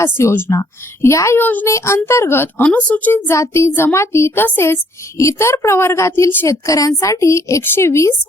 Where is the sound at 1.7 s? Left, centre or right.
Left.